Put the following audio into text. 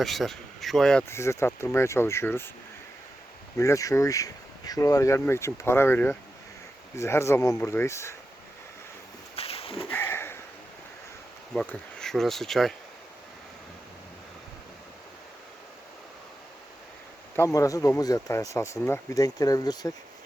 Arkadaşlar, şu hayatı size tattırmaya çalışıyoruz. Millet şuralara gelmek için para veriyor. Biz her zaman buradayız. Bakın şurası çay. Tam burası domuz yatağı esasında. Bir denk gelebilirsek.